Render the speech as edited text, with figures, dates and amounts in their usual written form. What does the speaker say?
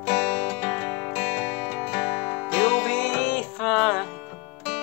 You'll be fine.